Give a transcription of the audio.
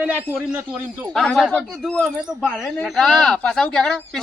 લે ચોરીમ ને ચોરીમ તો. અમે તો કીધું, અમે તો ભાડે નહીં. નટા પાછા હું ક્યાં કરે?